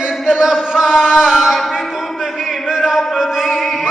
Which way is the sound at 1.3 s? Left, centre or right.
Centre.